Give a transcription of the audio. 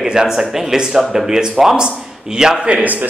जान सकते हैं, list of WH forms, या फिर।